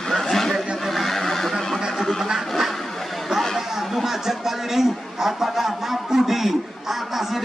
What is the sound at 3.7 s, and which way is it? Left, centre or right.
A man's voice, centre.